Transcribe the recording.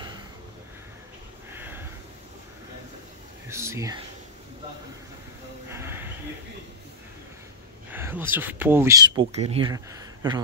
You see. Lots of Polish spoken here around.